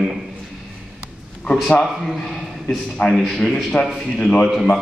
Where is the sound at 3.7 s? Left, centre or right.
Left.